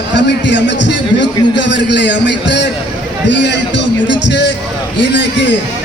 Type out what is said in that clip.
Committee அமைச்சு booth முகவர்களை அமைத்து BL2 முடிச்சு இன்னைக்கு.